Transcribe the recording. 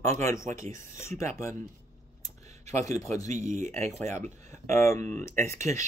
Encore une fois, qui est super bonne. Je pense que le produit il est incroyable. Est-ce que je